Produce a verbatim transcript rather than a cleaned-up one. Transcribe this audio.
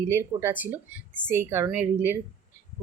রিলের কোটা ছিল, সেই কারণে রিলের।